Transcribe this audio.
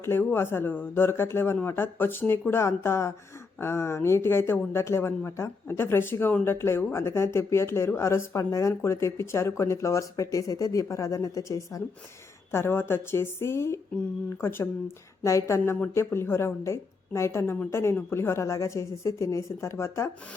లేవు, అసలు దొరకట్లేవు అనమాట. వచ్చినవి కూడా అంత నీట్గా అయితే ఉండట్లేవు అనమాట. అంటే ఫ్రెష్గా ఉండట్లేవు, అందుకని తెప్పియట్లేరు. ఆ రోజు పండగని కూడా తెప్పించారు. కొన్ని ఫ్లవర్స్ పెట్టేసి అయితే దీపారాధన అయితే చేశాను. తర్వాత వచ్చేసి కొంచెం నైట్ అన్నం ఉంటే పులిహోర ఉండే, నైట్ అన్నం ఉంటే నేను పులిహోర లాగా చేసేసి తినేసిన తర్వాత.